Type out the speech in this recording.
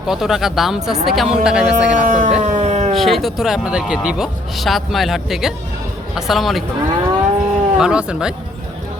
কত টাকা দাম চাচ্ছে, কেমন টাকায় বেচা কেনা করবে, সেই তথ্যটা আপনাদেরকে দিব 7 মাইল হাট থেকে। আসসালামু আলাইকুম, ভালো আছেন ভাই?